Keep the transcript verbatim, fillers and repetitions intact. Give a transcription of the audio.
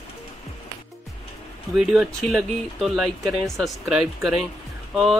Video अच्छी लगी तो लाइक करें, सब्सक्राइब करें और।